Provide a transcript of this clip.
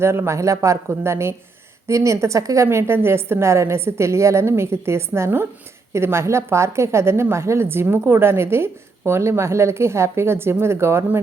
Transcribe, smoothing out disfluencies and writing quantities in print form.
మహిళా పార్క్ ఉందని, దీన్ని ఇంత చక్కగా మెయింటైన్ చేస్తున్నారనేసి తెలియాలని మీకు తీస్తున్నాను. ఇది మహిళా పార్కే కదండి, మహిళల జిమ్ కూడా. ఇది ఓన్లీ మహిళలకి హ్యాపీగా జిమ్. ఇది గవర్నమెంట్.